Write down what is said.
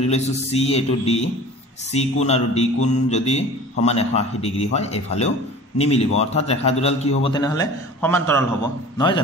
লৈছোঁ চি, এইটো ডি। চি কোণ আৰু ডি কোণ যদি সমান 180 ডিগ্ৰী হয়, এইফালেও নিমিলিব। অৰ্থাৎ ৰেখা দুডাল কি হ'ব তেনেহ'লে? সমান্তৰাল হ'ব, নহয় জানো?